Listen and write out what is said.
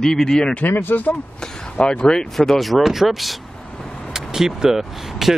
DVD entertainment system. Great for those road trips. Keep the kids